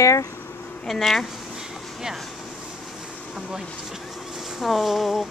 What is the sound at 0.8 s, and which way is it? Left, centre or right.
Speech, centre.